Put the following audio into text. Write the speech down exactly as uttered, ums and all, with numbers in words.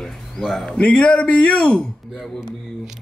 Wow. Nigga, that'll be you. That would be you.